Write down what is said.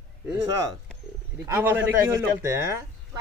আমার সাথে খেলতে, হ্যাঁ।